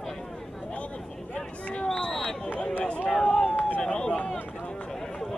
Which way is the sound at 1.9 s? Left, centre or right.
Centre.